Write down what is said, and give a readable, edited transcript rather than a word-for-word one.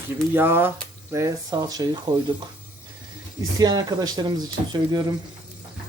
Gibi yağ ve salçayı koyduk. İsteyen arkadaşlarımız için söylüyorum.